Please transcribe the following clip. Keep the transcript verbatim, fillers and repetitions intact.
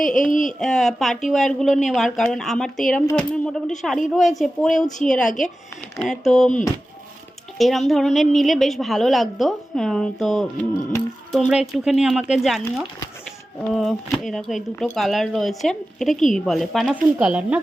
এই পার্টি ওয়্যারগুলো নেওয়ার, কারণ আমার তো এরম ধরনের মোটামুটি শাড়ি রয়েছে, পরেওছি এর আগে, তো এরম ধরনের নিলে বেশ ভালো লাগতো। তো তোমরা একটুখানি আমাকে জানিও। এরকম এই দুটো কালার রয়েছে, এটা কি বলে পানাফুল কালার না?